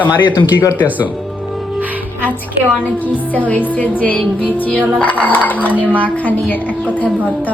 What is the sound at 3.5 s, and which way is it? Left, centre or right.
Speech, left.